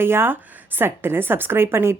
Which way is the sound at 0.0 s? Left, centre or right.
Right.